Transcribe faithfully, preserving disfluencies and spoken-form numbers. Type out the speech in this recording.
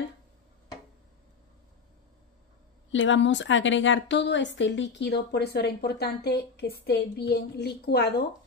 Le vamos a agregar todo este líquido, por eso era importante que esté bien licuado.